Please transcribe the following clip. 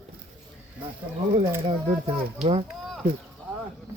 মাছটা বগলে এটা দূর থেকে। হ্যাঁ।